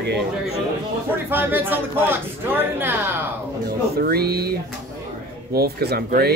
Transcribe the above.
45 minutes on the clock, starting now. Mill 3. Wolf, because I'm brave.